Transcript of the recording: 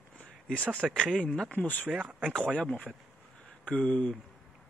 Et ça crée une atmosphère incroyable en fait. Que.